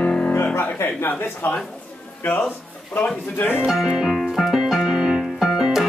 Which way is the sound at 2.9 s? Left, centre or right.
Left.